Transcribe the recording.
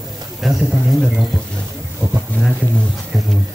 Gracias también, ¿verdad?, por la oportunidad que nos